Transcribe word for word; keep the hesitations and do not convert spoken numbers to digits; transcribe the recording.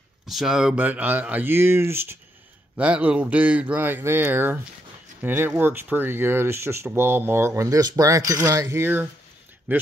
So, but I, I used that little dude right there, and it works pretty good. It's just a Walmart one. This bracket right here, this